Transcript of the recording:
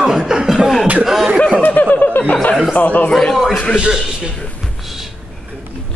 No. All over it. Whoa, it's gonna drip. It's gonna drip.